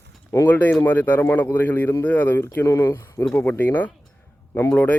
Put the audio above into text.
உங்கள்கிட்ட இது மாதிரி தரமான குதிரைகள் இருந்து அதை விற்கணும்னு விருப்பப்பட்டீங்கன்னா நம்மளோட